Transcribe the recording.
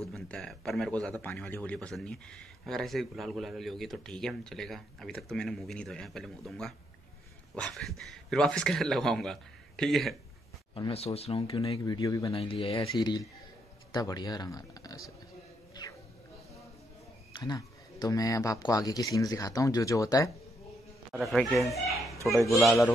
बनता है, पर मेरे को ज़्यादा पानी वाली होली पसंद नहीं है। अगर ऐसे गुलाल गुलाल वाली होगी तो ठीक है, चलेगा। अभी तक तो मैंने मुँह भी नहीं धोया है, पहले मुँह धोऊंगा वापस, फिर वापस कलर लगवाऊंगा, ठीक है। और मैं सोच रहा हूँ क्यों ना एक वीडियो भी बनाई लिया है, ऐसी रील, इतना बढ़िया रंग आ रहा है ऐसे, है ना। तो मैं अब आपको आगे की सीन्स दिखाता हूँ जो जो होता है। रख रहे के थोड़े गुलाल और।